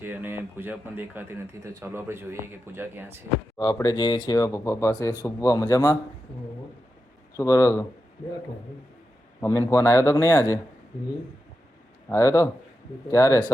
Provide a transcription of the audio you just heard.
અને પૂજા પણ દેખાતી નથી, તો ચાલો આપણે જોઈએ કે પૂજા ક્યાં છે. તો આપણે જઈએ છીએ પપ્પા પાસે. શું પપ્પા, મજામાં? શું કરો છો? મમ્મીનો ફોન આવ્યો તો કે નહીં આજે? આવ્યો તો ક્યારે?